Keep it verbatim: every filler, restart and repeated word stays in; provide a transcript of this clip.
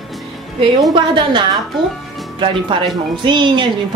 Veio um guardanapo pra limpar as mãozinhas, limpar